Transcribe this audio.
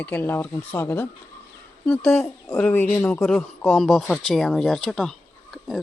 എല്ലാവർക്കും സ്വാഗതം. ഇന്നത്തെ ഒരു വീഡിയോ നമുക്കൊരു കോംബോ ഓഫർ ചെയ്യാമെന്ന് വിചാരിച്ചു കേട്ടോ.